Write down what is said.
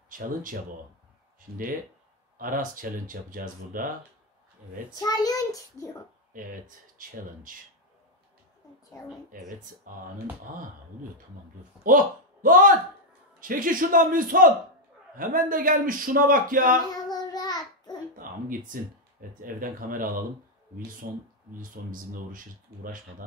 Challenge ya bu. Şimdi Aras challenge yapacağız burada. Evet. Challenge diyor. Evet. Challenge. Challenge. Evet. A'nın A oluyor, tamam dur. Oh! Lan! Çekil şuradan Wilson. Hemen de gelmiş, şuna bak ya. Kameraları attın. Tamam gitsin. Evet, evden kamera alalım. Wilson bizimle uğraşmadan.